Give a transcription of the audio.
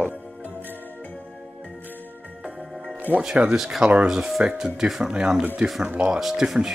Watch how this colour is affected differently under different lights, different